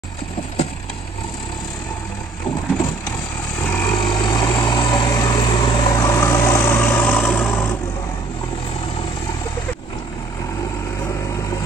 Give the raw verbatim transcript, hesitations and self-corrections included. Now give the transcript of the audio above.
(no speech)